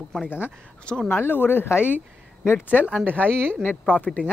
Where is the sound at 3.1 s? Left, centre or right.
Left.